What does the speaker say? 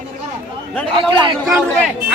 1151 रुपये.